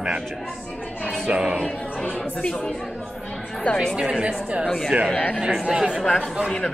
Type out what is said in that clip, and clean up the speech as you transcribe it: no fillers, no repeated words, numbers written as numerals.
Magic. So. Sorry. She's doing this to Oh, yeah. Yeah. Is this the last scene of